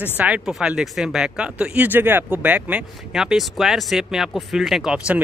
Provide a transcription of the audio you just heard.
Side profile देखते हैं back का, तो इस जगह आपको बैक में यहाँ पे स्क्वायर शेप में आपको fuel tank option.